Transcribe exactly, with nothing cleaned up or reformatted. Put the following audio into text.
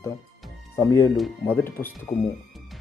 సమూయేలు మొదటి పుస్తకము.